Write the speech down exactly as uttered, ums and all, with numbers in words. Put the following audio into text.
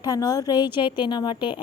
ન રહી જાય તેના માટે.